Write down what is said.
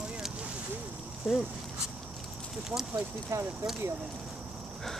Oh yeah, there's lots of deer. Yeah. Just one place we counted 30 of them.